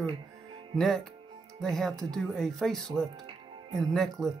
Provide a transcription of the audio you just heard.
neck, they have to do a facelift and neck lift.